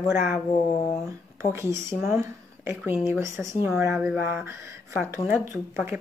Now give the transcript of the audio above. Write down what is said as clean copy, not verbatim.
Lavoravo pochissimo e quindi questa signora aveva fatto una zuppa che